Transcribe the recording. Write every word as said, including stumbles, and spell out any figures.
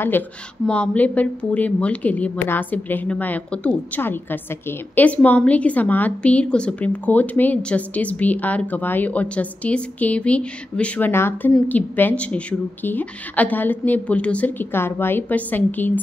मामले पर पूरे मुल्क के लिए मुनासिब रहनुमाई खुतूत जारी कर सकें। इस मामले की समाअत पीर को सुप्रीम कोर्ट में justice B are Gavai और जस्टिस के we Viswanathan की बेंच ने शुरू की है। अदालत ने बुलडोजर की कार्रवाई पर संगीन।